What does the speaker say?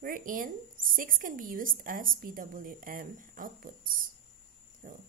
Wherein 6 can be used as PWM outputs. So